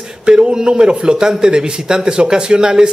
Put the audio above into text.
pero un número flotante de visitantes ocasionales.